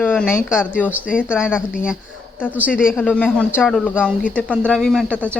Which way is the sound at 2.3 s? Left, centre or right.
Centre.